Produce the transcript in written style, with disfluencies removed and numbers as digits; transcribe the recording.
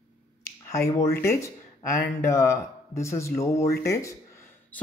High voltage and this is low voltage. So